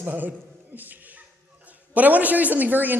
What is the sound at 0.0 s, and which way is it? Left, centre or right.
Speech, right.